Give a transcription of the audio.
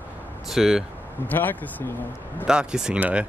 To the casino. The casino.